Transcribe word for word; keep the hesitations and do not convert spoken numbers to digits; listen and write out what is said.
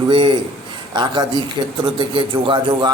একাধিক ক্ষেত্র থেকে যোগাযোগ।